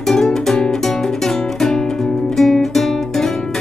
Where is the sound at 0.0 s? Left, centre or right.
Centre.